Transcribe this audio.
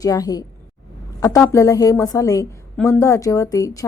आहे. आता आपल्याला हे मसाले मंद आचेवरती छान.